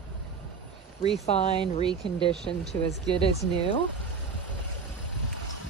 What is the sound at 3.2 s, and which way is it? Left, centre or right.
Speech, centre.